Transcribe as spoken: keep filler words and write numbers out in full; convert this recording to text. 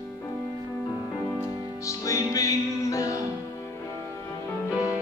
Sleeping now.